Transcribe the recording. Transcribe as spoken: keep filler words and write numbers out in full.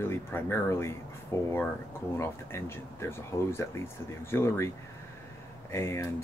Really primarily for cooling off the engine. There's a hose that leads to the auxiliary, and